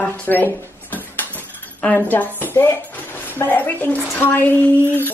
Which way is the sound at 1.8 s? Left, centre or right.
Left.